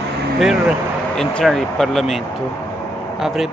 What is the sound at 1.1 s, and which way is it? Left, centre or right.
Speech, centre.